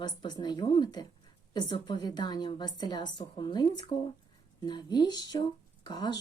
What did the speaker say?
Вас познайомити з оповіданням Василя Сухомлинського «Навіщо кажуть